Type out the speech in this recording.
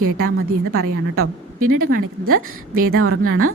കേട്ടാൽ മതി എന്ന് പറയാണ് കേട്ടോ. പിന്നീട് കാണിക്കുന്നത് വേദ ഉറങ്ങാണ്.